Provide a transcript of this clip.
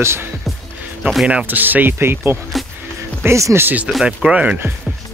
Not being able to see people, businesses that they've grown.